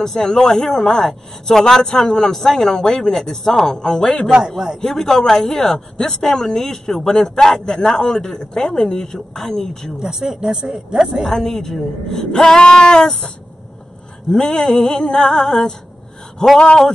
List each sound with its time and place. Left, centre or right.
0.0 s a man's voice: centre
7.1 s speech: left
7.3 s a man's voice: centre
7.6 s speech: left
9.9 s speech: right
11.2 s a man's voice: centre
14.3 s a man's voice: centre
16.5 s speech: left